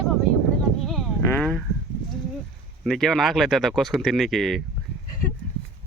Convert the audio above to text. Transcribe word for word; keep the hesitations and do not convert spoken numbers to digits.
ఆ? నీకేమైనా ఆకలి అవుతుందా కోసుకుని తిన్నీకి?